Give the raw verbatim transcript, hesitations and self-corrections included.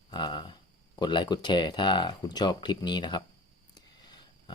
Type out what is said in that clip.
กดไลค์กดแชร์ถ้าคุณชอบคลิปนี้นะครับ